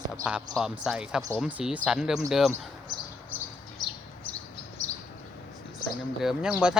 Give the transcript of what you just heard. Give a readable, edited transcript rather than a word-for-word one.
สภาพพร้อมใส่ครับผมสีสันเดิมๆ สีสันเดิมๆยังบ่ทัน